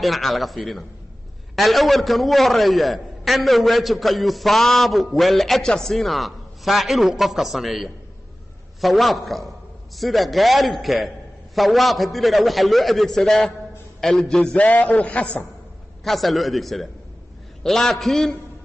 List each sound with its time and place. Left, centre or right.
0.0 s a man's voice: centre
14.7 s a man's voice: left
16.0 s a man's voice: centre